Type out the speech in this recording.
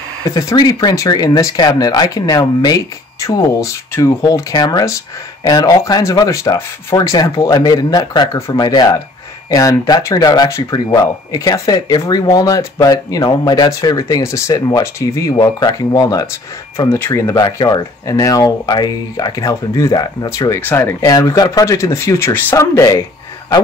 With the 3D printer in this cabinet, I can now make tools to hold cameras and all kinds of other stuff. For example, I made a nutcracker for my dad, and that turned out actually pretty well. It can't fit every walnut, but you know, my dad's favorite thing is to sit and watch TV while cracking walnuts from the tree in the backyard. And now I can help him do that, and that's really exciting. And we've got a project in the future. Someday, I